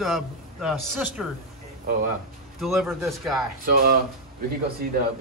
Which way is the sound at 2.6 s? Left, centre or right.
Centre.